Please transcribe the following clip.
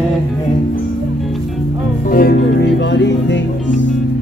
Everybody thinks.